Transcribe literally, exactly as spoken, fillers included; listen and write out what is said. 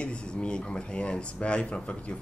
This is me, Mohammed Hayyan Al-Sibai from Faculty of.